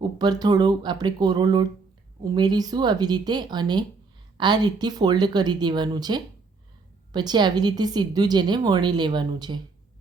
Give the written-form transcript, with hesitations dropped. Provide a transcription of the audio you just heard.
ઉપર થોડો આપણે કોરો લોટ ઉમેરીશું આવી રીતે અને આ રીતથી ફોલ્ડ કરી દેવાનું છે. પછી આવી રીતે સીધું જ એને વણી લેવાનું છે.